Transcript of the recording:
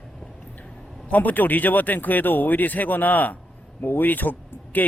펌프 쪽 reservoir 탱크에도 오일이 새거나 뭐 오일이 적게.